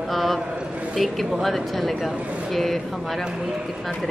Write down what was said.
देख के बहुत अच्छा लगा कि हमारा मुल्क कितना।